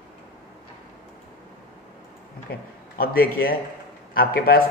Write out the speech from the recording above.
Okay, अब देखिए आपके पास।